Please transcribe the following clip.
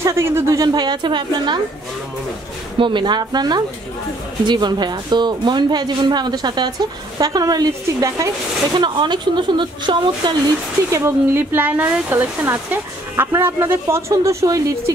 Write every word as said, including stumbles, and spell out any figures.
সাথে কিন্তু দুজন ভাই আছে। ভাই আপনার নাম? মমিন। আর আপনার নাম? জীবন ভাইয়া। তো মমিন ভাইয়া, জীবন ভাই আমাদের সাথে আছে। তো এখন আমরা লিপস্টিক দেখাই। এখানে অনেক সুন্দর সুন্দর চমৎকার লিপস্টিক এবং লিপ লাইনারের কালেকশন আছে। আপনারা আপনাদের পছন্দসই লিপস্টিক।